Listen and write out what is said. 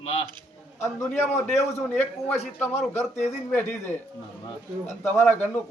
અને દુનિયામાં દેવ છું ને એક કુંવાસી તમારું ઘર તેજીને બેઠી છે અને તમારા ઘરનું.